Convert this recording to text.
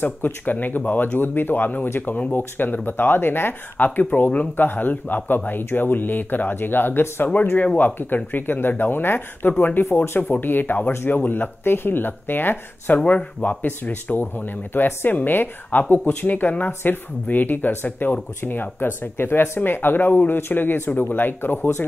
सब कुछ करने के बावजूद भी, तो आपने मुझे कमेंट बॉक्स के अंदर बता देना है, आपकी प्रॉब्लम का हल आपका भाई जो है वो लेकर आ जाएगा। अगर सर्वर जो है वो आपकी कंट्री के अंदर डाउन है तो 24 से 48 आवर्स जो है वो लगते ही लगते हैं सर्वर वापस रिस्टोर होने में। तो ऐसे में आपको कुछ नहीं करना, सिर्फ वेट ही कर सकते हैं और कुछ नहीं आप कर सकते। तो ऐसे में अगर आपको वीडियो अच्छी लगी इस वीडियो को लाइक करो, हो सके।